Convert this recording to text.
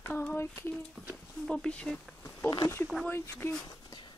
Ahojky, Bobišek, Bobišek mojičky.